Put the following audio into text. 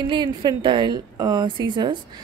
Mainly infantile seizures.